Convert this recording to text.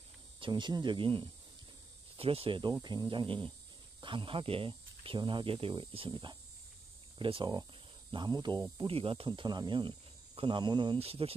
정신적인 스트레스에도 굉장히 강하게 변하게 되어 있습니다. 그래서 나무도 뿌리가 튼튼하면 그 나무는 시들시들.